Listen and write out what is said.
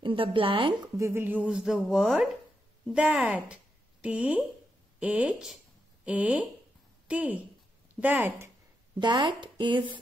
In the blank, we will use the word that. T-H-A-T. That. That is